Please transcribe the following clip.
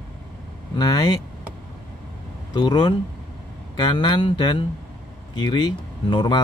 Naik, turun, kanan dan kiri normal.